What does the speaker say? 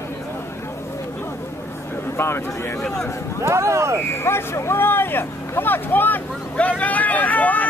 We bomb it to the end every time. Pressure, where are you? Come on, Twan! Go, go, go!